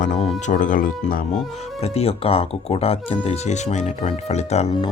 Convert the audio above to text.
మనం చూడగలుగుతున్నాము. ప్రతి ఒక్క ఆకు కూడా అత్యంత విశేషమైనటువంటి ఫలితాలను.